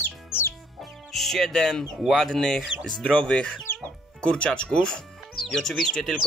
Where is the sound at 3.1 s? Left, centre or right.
Left.